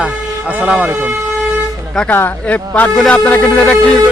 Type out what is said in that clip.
আসসালামু আলাইকুম কাকা, এই পাটগুলি আপনারা কিনতে এটা কি?